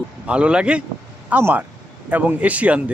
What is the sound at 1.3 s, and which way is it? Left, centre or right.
A man's voice, right.